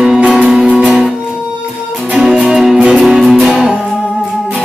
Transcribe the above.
Good, good night.